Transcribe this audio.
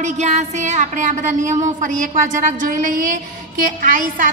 ગયા હશે. આપણે આ બધા નિયમો ફરી એકવાર જરાક જોઈ લઈએ કે આઈ સાથે.